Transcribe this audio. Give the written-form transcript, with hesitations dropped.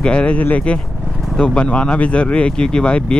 Garage लेके, तो बनवाना भी ज़रूरी है क्योंकि भाई।